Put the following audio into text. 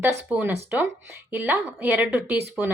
ಸ್ಪೂನಷ್ಟು, ಇಲ್ಲ 2 tea spoon.